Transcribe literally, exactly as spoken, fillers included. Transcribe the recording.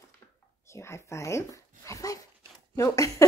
Here, high five. High five. Nope.